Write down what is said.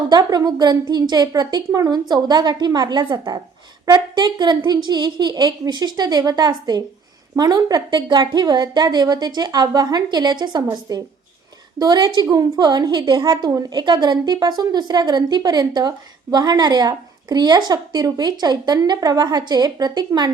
14 प्रमुख ग्रंथींचे प्रतीक म्हणून 14 गाठी मारल्या जातात. प्रत्येक ग्रंथींची ही एक विशिष्ट देवता असते, म्हणून प्रत्येक गाठीवर त्या देवतेचे आवाहन केल्याचे समजते. दोऱ्याची गुंफण ही देहातून एका ग्रंथीपासून दुसऱ्या ग्रंथीपर्यंत वाहणाऱ्या क्रियाशक्तिरूपी चैतन्य प्रवाहाचे प्रतीक मानले.